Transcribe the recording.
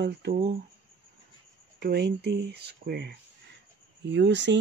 To 20 square. Using